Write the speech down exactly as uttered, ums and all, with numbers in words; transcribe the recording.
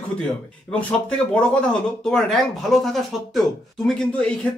ক্ষতি হবে। এবং সব থেকে বড় কথা হলো, তোমার র্যাঙ্ক ভালো থাকা সত্ত্বেও তুমি কিন্তু এই ক্ষেত্রে।